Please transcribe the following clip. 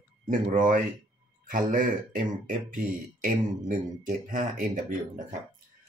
100 Color MFP M175NW นะครับ